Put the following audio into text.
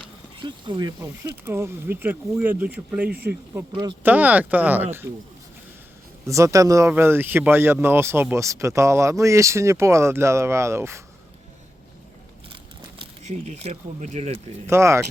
Wszystko wie pan, wszystko wyczekuje do cieplejszych po prostu tematów. Za ten rower chyba jedna osoba spytała. No jeszcze nie pora dla rowerów. Przyjdzie ciepło, będzie lepiej. Tak.